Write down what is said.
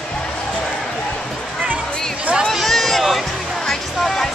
Oh, look! I just saw.